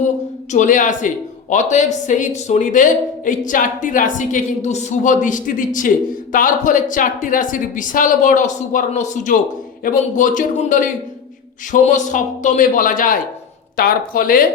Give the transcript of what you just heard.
চলে আসে। অতএব সেই শনিদেব এই চারটি রাশিকে কিন্তু শুভ দৃষ্টি দিচ্ছে। তার ফলে চারটি রাশির বিশাল বড় সুবর্ণ সুযোগ এবং গোচর কুণ্ডলী সমসপ্তমে বলা যায়। তার ফলে।